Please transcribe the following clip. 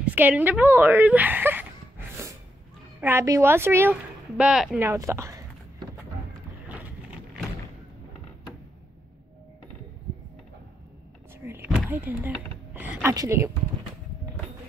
It's getting divorced. Rabby was real, but now it's not. It's really quiet in there. Actually,